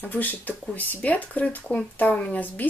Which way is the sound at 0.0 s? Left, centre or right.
Left.